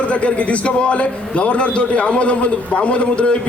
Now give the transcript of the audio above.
దగ్గరికి తీసుకుపోవాలి. గవర్నర్ తోటి ఆమోద ముద్ర.